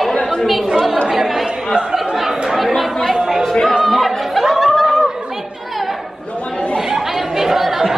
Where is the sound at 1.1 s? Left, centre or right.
Centre.